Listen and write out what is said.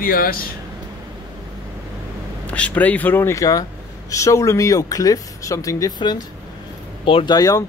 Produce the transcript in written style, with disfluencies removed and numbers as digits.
Diaz, Spray Veronica, Solomeo Cliff, something different, or Diane.